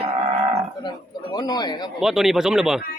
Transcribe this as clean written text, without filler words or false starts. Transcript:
ตัวนั้นตัวหัวน้อยครับผม บ่ตัวนี้ผสมหรือบ่